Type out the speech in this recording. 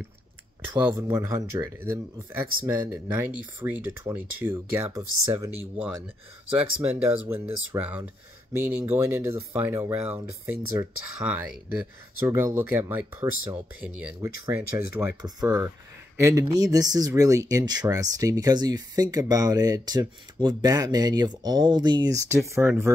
12 and 100. And then with X-Men, 93 to 22, gap of 71. So X-Men does win this round, meaning going into the final round, things are tied. So we're going to look at my personal opinion. Which franchise do I prefer? And to me, this is really interesting because if you think about it, with Batman, you have all these different